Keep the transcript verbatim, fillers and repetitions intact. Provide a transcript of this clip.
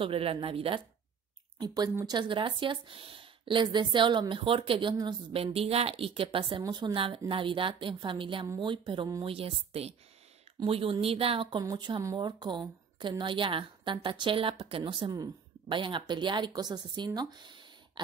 Sobre la Navidad. Y pues muchas gracias. Les deseo lo mejor, que Dios nos bendiga y que pasemos una Navidad en familia muy, pero muy, este, muy unida, con mucho amor, con que no haya tanta chela para que no se vayan a pelear y cosas así, ¿no?